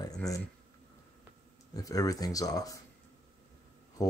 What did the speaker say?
And then if everything's off, hold.